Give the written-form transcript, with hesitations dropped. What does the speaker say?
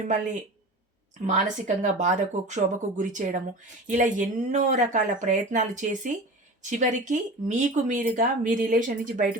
మిమ్మల్ని మానసికంగా బాధకు, క్షోభకు గురి చేయడము, ఇలా ఎన్నో రకాల ప్రయత్నాలు చేసి చివరికి మీకు మీరుగా మీ రిలేషన్ నుంచి బయటకు.